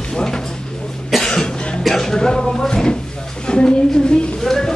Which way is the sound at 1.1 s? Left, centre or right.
Centre.